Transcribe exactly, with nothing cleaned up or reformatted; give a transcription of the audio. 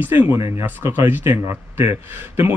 にせんごねんに飛鳥会事典があって、でも